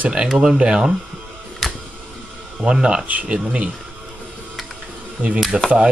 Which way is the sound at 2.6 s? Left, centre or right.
Right.